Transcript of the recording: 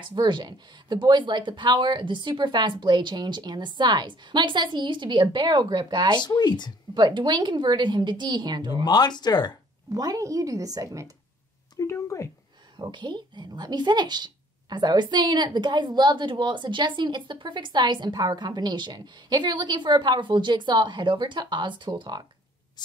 version. The boys like the power, the super fast blade change, and the size. Mike says he used to be a barrel grip guy. Sweet. But Dwayne converted him to D-handle. You monster! Why didn't you do this segment? You're doing great. Okay, then let me finish. As I was saying, the guys love the DeWalt, suggesting it's the perfect size and power combination. If you're looking for a powerful jigsaw, head over to Oz Tool Talk.